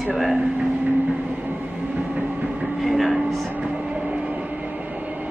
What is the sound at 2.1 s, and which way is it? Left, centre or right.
Train, right.